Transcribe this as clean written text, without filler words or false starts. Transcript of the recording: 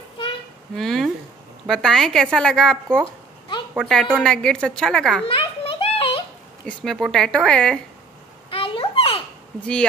बताएं कैसा लगा आपको पोटैटो नगेट्स? अच्छा लगा? इसमें पोटैटो है, आलू है जी।